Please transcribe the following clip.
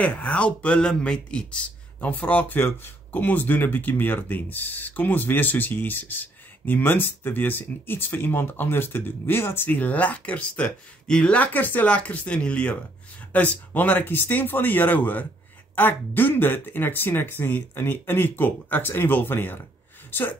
Help hulle met iets. Dan vra ek vir jou, kom ons doen 'n bietjie meer diens. Kom ons wees soos Jesus. Die minste te wees en iets vir iemand anders te doen. Weet wat is die lekkerste in die lewe? Is wanneer ek die stem van die Here hoor, ek doen dit en ek sien ek is in die kol. Ek is in die wil van die Here. So